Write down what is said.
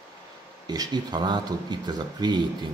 És itt, ha látod, itt ez a Creating.